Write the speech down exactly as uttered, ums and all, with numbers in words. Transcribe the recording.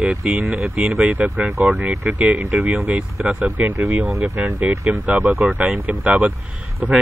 तीन तीन बजे तक फ्रेंड कोऑर्डिनेटर के इंटरव्यू होंगे। इसी तरह सबके इंटरव्यू होंगे फ्रेंड, डेट के मुताबिक और टाइम के मुताबिक। तो फ्रेंड।